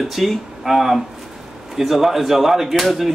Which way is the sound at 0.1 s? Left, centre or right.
Centre.